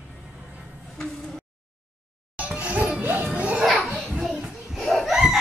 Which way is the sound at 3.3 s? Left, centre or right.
Right.